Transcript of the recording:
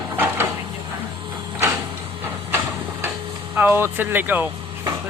เอาเส้นเหล็กออก